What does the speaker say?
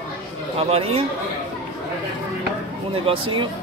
A varinha, um negocinho.